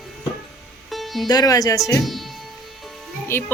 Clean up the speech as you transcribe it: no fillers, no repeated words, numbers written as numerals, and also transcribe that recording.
દરવાજા છે એ.